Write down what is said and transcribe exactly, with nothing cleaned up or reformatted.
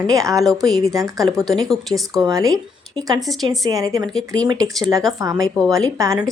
అండి. ఆలోపు ఈ విధంగా కలుపుతూనే కుక్ చేసుకోవాలి. ఈ కన్సిస్టెన్సీ అనేది మనకి క్రీమీ టెక్స్చర్ లాగా ఫామ్ అయిపోవాలి. ప్యాన్ నుండి.